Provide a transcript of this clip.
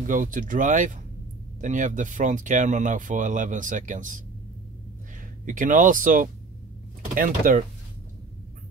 Go to drive, then you have the front camera now for 11 seconds. You can also enter.